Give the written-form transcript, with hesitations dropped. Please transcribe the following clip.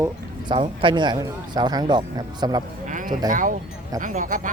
สาวไทยเหนือสาวหางดอกนะครับสำหรับต้นใด ครับ หางดอกครับ